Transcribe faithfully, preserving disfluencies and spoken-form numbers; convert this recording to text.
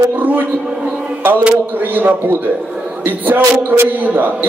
Помруть, але Україна буде. І ця Україна, і